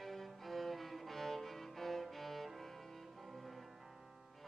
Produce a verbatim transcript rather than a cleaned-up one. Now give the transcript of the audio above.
(no speech)